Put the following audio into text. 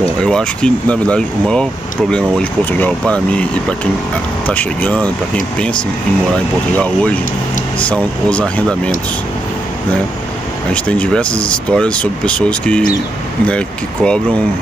Bom, eu acho que, na verdade, o maior problema hoje em Portugal, para mim e para quem está chegando, para quem pensa em morar em Portugal hoje, são os arrendamentos, né? A gente tem diversas histórias sobre pessoas que cobram.